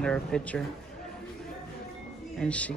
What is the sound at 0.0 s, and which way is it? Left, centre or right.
Speech, centre.